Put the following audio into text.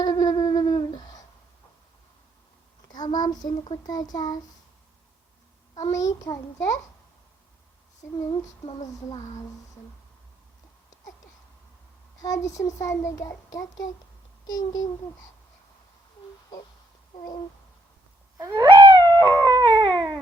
Tamam, seni kurtaracağız. Ama ilk önce seni tutmamız lazım. Gel, gel. Kardeşim sen de gel. Gel gel. Gel gel gel. Gel.